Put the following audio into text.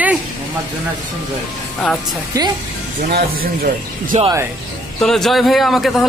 মোহাম্মদ জোনায়েদ হোসেন জয়। আচ্ছা, কি? জোনায়েদ হোসেন জয়। জয়। তাহলে জয় ভাই আমাকে তাহলে।